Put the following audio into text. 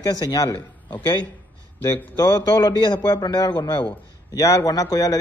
Que enseñarle, ¿ok? Todos los días se puede aprender algo nuevo. Ya al guanaco ya le